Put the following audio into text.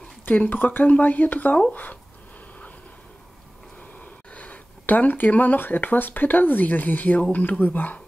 Den bröckeln wir hier drauf. Dann geben wir noch etwas Petersilie hier oben drüber.